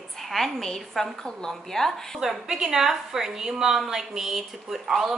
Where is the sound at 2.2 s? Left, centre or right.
Centre.